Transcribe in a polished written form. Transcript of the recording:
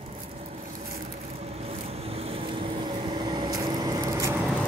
(no speech)